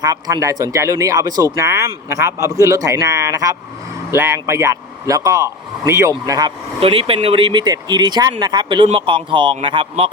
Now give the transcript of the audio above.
ครับท่านใดสนใจรุ่นนี้เอาไปสูบน้ำนะครับ เอาไปขึ้นรถไถนานะครับ แรงประหยัดแล้วก็นิยมนะครับ ตัวนี้เป็น Limited Edition นะครับ เป็นรุ่นหม้อกรองทองนะครับหม้อ